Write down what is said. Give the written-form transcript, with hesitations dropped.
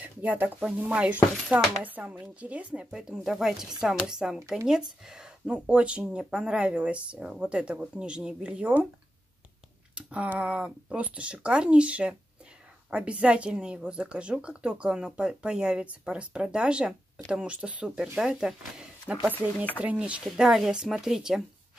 Я так понимаю, что самое-самое интересное, поэтому давайте в самый-самый конец. Ну, очень мне понравилось вот это вот нижнее белье. Просто шикарнейшее. Обязательно его закажу, как только оно появится по распродаже, потому что супер, да, это на последней страничке. Далее, смотрите.